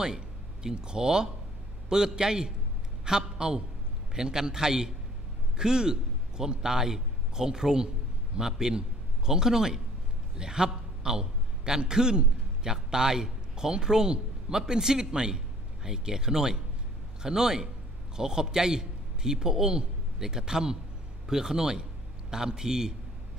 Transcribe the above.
ຍຈຶ່ງຂໍເປີດໃຈຮັບເອົາແຜນການໄຖ່ ຄືຄວາມຕາຍຂອງພະອົງມາເປັນຂອງຂ້ານ້ອຍ ແລະ ຮັບເອົາການຄືນຈາກຕາຍຂອງພະອົງມາເປັນຊີວິດໃໝ່ໃຫ້ແກ່ຂ້ານ້ອຍ. ຂ້ານ້ອຍຂໍຂອບໃຈທີ່ພະອົງໄດ້ກະທຳເພື່ອຂ້ານ້ອຍຕາມທີ່